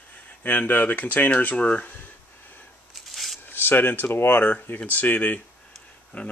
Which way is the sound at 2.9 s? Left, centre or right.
Centre.